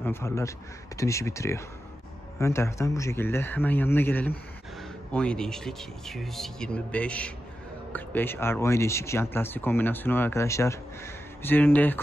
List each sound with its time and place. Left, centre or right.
0.0 s speech: centre